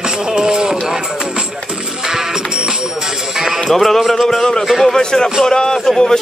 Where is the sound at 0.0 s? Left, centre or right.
Right.